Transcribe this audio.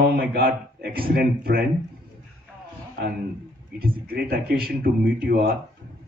My God, excellent friend, and it is a great occasion to meet you all.